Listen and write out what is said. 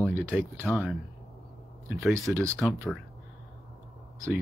Willing to take the time and face the discomfort so you